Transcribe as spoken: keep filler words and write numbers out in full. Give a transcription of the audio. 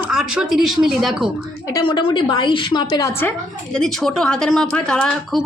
আটশো তিরিশ মিলি। দেখো, এটা মোটামুটি বাইশ মাপের আছে। যদি ছোট হাতের মাপ হয় তারা খুব।